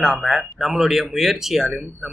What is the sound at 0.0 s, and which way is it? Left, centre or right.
Speech, centre.